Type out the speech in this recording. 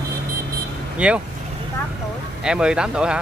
Nhiêu? 18 tuổi. Em 18 tuổi hả?